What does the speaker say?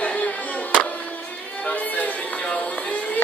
Вуха, та все життя будеш.